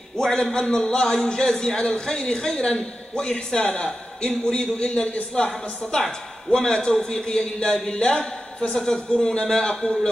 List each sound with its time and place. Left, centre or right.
0.2 s a man's voice: centre